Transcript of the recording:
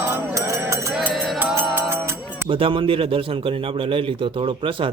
બધા મંદિરે દર્શન કરીને આપણે લઈ લીધો થોડો પ્રસાદ.